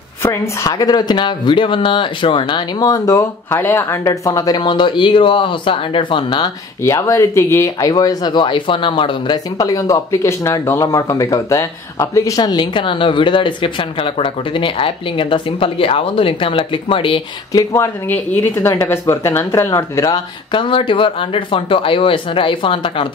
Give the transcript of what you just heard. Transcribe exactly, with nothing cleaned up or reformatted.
Friends, ಹಾಗಾದ್ರೆ ಇವತ್ತಿನ ವಿಡಿಯೋವನ್ನ ಶುರು ಮಾಡೋಣ. ನಿಮ್ಮ ಒಂದು ಹಳೆಯ ಆಂಡ್ರಾಯ್ಡ್ ಫೋನ್ ಅಥವಾ ನಿಮ್ಮ ಒಂದು ಈಗಿರುವ ಹೊಸ ಆಂಡ್ರಾಯ್ಡ್ ಫೋನ್ ನ ಯಾವ ರೀತಿಗೆ I O S ಅಥವಾ ಐಫೋನ್ ನ ಮಾಡೋದಂದ್ರೆ ಸಿಂಪಲ್ ಆಗಿ ಒಂದು ಅಪ್ಲಿಕೇಶನ್ ಡೌನ್ಲೋಡ್ ಮಾಡ್ಕೊಬೇಕಾಗುತ್ತೆ. ಅಪ್ಲಿಕೇಶನ್ ಲಿಂಕ್ ನಾನು ವಿಡಿಯೋದ ಡಿಸ್ಕ್ರಿಪ್ಷನ್ ಕೆಳಗೆ ಕೂಡ ಕೊಟ್ಟಿದ್ದೀನಿ. ಆಪ್ ಲಿಂಕ್ ಅಂತ ಸಿಂಪಲ್ ಗೆ ಆ ಒಂದು ಲಿಂಕ್ ಮೇಲೆ ಕ್ಲಿಕ್ ಮಾಡಿ. ಕ್ಲಿಕ್ ಮಾಡಿದ ನಿಮಗೆ ಈ ರೀತಿಯ ಇಂಟರ್ಫೇಸ್ ಬರುತ್ತೆ. ನಂತರ ಅಲ್ಲಿ ನೋಡ್ತಿದ್ದೀರಾ convert your Android phone to I O S ಅಂದ್ರೆ ಐಫೋನ್ ಅಂತ ಕಾಣುತ್ತೆ.